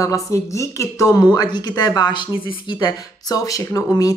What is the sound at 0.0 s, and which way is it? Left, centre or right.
Speech, left.